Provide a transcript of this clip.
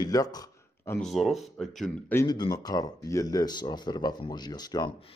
Ilaq ad neẓret akken ayen i d-neqqar yal ass ɣef terbaɛt n la JSK.